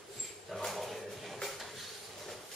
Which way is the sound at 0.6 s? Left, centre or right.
Centre.